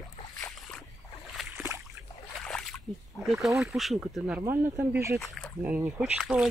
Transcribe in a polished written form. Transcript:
Так, а вон пушинка-то нормально там бежит. Она не хочет по воде.